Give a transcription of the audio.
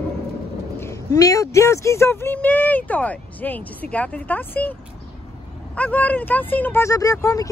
Meu Deus, que sofrimento! Gente, esse gato, ele tá assim. Agora ele tá assim, não pode abrir a Kombi que